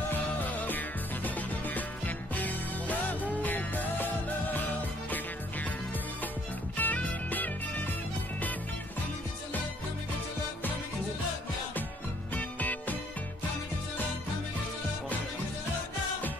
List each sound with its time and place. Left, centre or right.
0.4 s music: left
6.8 s music: left
12.4 s music: left